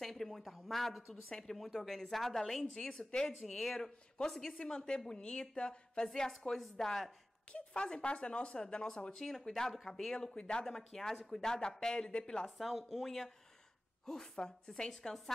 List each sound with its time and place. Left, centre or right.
0.0 s a sound: centre
0.6 s speech: centre
3.0 s a woman's voice: left
3.4 s a woman's voice: centre
7.8 s a woman's voice: centre
10.3 s a woman's voice: left
12.4 s speech: centre